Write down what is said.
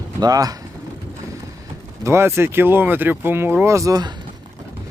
Да. 20 кілометрів по морозу.